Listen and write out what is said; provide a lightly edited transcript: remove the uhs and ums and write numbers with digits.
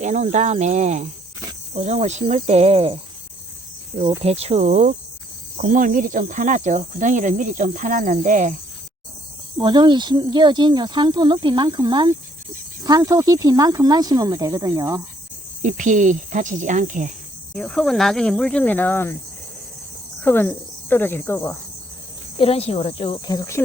빼놓은 다음에 모종을 심을 때 요 배추 구멍을 미리 좀 파놨죠. 구덩이를 미리 좀 파놨는데 모종이 심겨진 요 상토 높이만큼만, 상토 깊이만큼만 심으면 되거든요. 잎이 다치지 않게. 흙은 나중에 물 주면은 흙은 떨어질 거고, 이런 식으로 쭉 계속 심어.